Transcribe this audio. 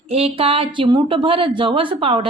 एका चिमूटभर जवस पावडर.